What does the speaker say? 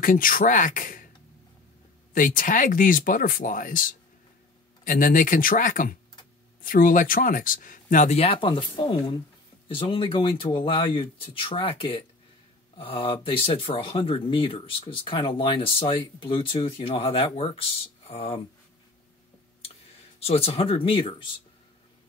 Can track, they tag these butterflies and then they can track them through electronics. Now, the app on the phone is only going to allow you to track it, they said for 100 meters, because it's kind of line of sight, Bluetooth, you know how that works. So it's 100 meters.